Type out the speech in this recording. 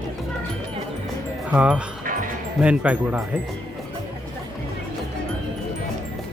हा main pagoda आहे.